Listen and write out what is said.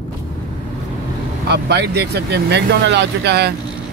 आप बाइट देख सकते हैं, मैकडोनल्ड आ चुका है।